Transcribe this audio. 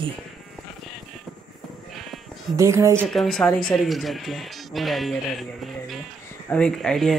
देखने के चक्कर में सारी की सारी गिर जाती है। और आ रही है, आ रही है, आ रही है। अब एक आइडिया।